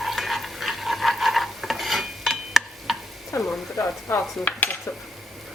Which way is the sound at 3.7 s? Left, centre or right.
Left.